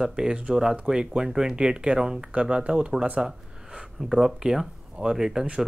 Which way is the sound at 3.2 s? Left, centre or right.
Right.